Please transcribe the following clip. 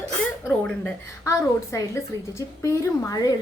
ഒരു റോഡുണ്ട്. ആ റോഡ് സൈഡിൽ ശ്രീ ചേച്ചി പെരുമഴയുള്ള